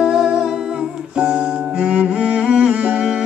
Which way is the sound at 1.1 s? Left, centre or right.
Right.